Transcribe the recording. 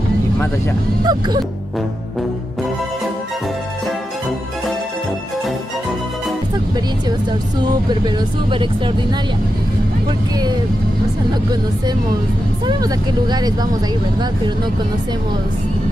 Y más allá. Esta experiencia va a estar súper, pero súper extraordinaria, porque, o sea, no conocemos, sabemos a qué lugares vamos a ir, ¿verdad? Pero no conocemos.